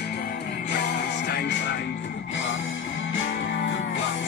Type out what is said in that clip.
Frankenstein climbed to the clock. The clock.